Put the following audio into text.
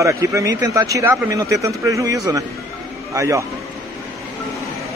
Aqui pra mim tentar tirar, pra mim não ter tanto prejuízo, né? Aí, ó.